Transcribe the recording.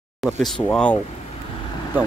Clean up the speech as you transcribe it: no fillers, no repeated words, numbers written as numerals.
Fala, pessoal. Então,